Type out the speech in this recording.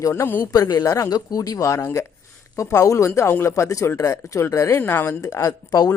உடனே மூப்பர்கள் எல்லாரும் அங்கே கூடி வராங்க. இப்போ பவுல் வந்து அவங்கள பார்த்து சொல்கிறாரு, நான் வந்து பவுல்.